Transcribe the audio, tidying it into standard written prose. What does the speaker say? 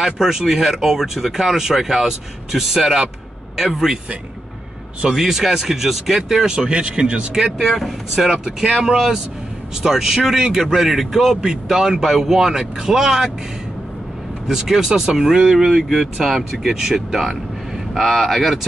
I personally head over to the Counter-Strike house to set up everything. So these guys can just get there, so Hitch can just get there, set up the cameras, start shooting, get ready to go, be done by 1 o'clock. This gives us some really, really good time to get shit done. I gotta tell